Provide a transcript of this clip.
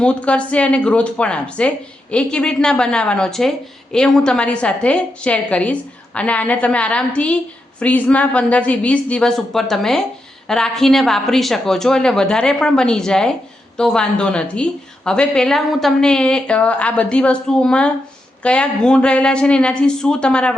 Smooth કરશે અને growth પણ આપશે. એ કેવી રીતના બનાવવાનો છે એ હું તમારી સાથે શેર કરીશ. અને આને તમે આરામથી ફ્રીઝમાં 15થી 20 દિવસ ઉપર તમે રાખીને વાપરી શકો છો, એટલે વધારે પણ બની જાય તો વાંધો નથી. હવે પહેલાં હું તમને આ બધી વસ્તુઓમાં કયા ગુણ રહેલા છે ને એનાથી શું તમારા